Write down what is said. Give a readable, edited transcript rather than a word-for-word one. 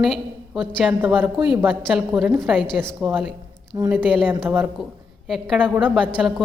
నూనె వచ్చేంత వరకు ఈ బచ్చల కూరని ఫ్రై చేసుకోవాలి. నూనె తేలేంత వరకు. ఎక్కడ కూడా బచ్చల కూర.